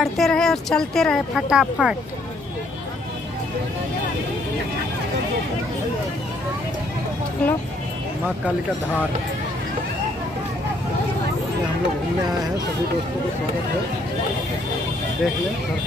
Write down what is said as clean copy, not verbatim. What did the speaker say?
बढ़ते रहे और चलते रहे फटाफट। चलो माँ कालिका धार में हम लोग घूमने आए हैं। सभी दोस्तों को स्वागत है। देख लें।